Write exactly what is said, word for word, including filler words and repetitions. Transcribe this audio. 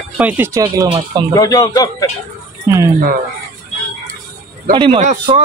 ᱯᱚᱸᱭᱛᱨᱤᱥ ᱴᱟᱠᱟ ᱠᱤᱞᱳ ᱢᱟᱛᱠᱚᱢ ᱫᱚ᱾ ᱡᱚᱡᱚ ᱫᱚᱥ ᱴᱟᱠᱟ᱾ ᱦᱩᱸ ᱟᱹᱰᱤ ᱢᱚᱡᱽ।